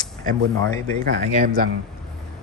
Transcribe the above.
Em muốn nói với cả anh em rằng.